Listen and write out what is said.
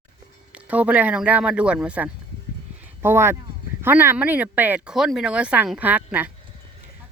โทรไปเลยให้น้องดาวมาด่วนว่าซั่น เพราะว่าเฮานับมานี่เนี่ยแปดคนพี่น้องก็สั่งผักนะ